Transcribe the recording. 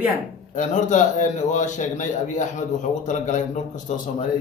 Horta waa sheegnay, Abiy Axmed wuxuu ugu talagalay in dhul kastoo Soomaaliya.